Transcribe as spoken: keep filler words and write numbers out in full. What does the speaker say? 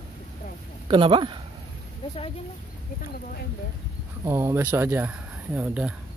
Kenapa? Besok aja lah, kita nggak bawa ember. Oh, besok aja. Ya udah.